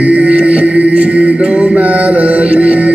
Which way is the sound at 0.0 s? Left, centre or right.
Right.